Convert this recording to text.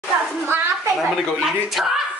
That's my favorite. And I'm going to go eat it.